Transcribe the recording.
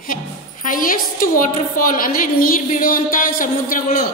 Highest waterfall ಅಂದರೆ ನೀರು ಬೀಳುವಂಥ ಸಮುದ್ರಗಳು.